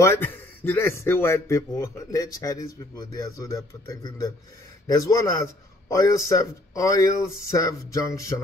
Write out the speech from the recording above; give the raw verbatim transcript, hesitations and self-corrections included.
What did I say? White people? The Chinese people there, so they're protecting them. There's one at Oil Self Oil Self Junction.